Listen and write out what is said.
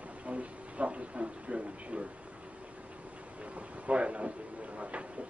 Well, this stuff is kind of good, I'm sure. Quiet now, so you can hear the.